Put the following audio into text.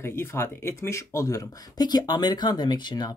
İfade etmiş oluyorum. Peki Amerikan demek için ne